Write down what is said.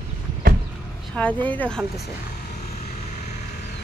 সারাদিনই তো ঘামতেছে।